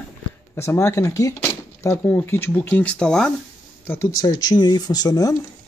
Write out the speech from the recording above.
Essa máquina aqui tá com o kit Bookink instalado, tá tudo certinho aí funcionando.